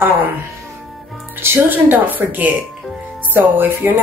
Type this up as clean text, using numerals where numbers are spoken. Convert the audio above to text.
Children don't forget. So if you're